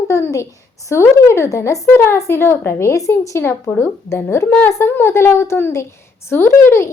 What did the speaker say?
ఉంటుంది. సూర్యుడు ధనస్సు రాశిలో ప్రవేశించినప్పుడు ధనుర్మాసం మొదలవుతుంది. సూర్యుడు.